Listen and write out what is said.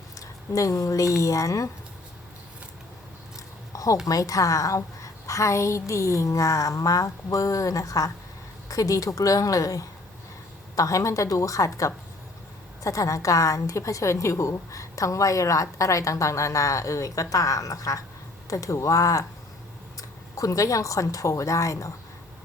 หนึ่งเหรียญ หกไม้เท้าไพ่ดีงามมากเวอร์นะคะ คือดีทุกเรื่องเลย ต่อให้มันจะดูขัดกับ สถานการณ์ที่เผชิญอยู่ ทั้งไวรัสอะไรต่างๆ นานาเอ่ยก็ตามนะคะ แต่ถือว่า คุณก็ยัง control ได้เนาะ